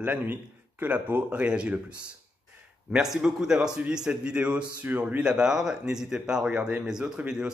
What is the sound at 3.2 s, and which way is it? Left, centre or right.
A man's voice, centre.